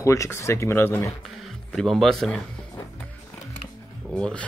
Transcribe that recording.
Чехольчик с всякими разными прибамбасами. Вот.